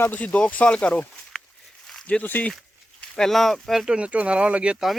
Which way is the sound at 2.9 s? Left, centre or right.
Centre.